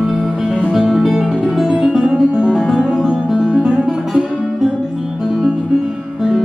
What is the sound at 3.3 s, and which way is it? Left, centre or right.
Music, right.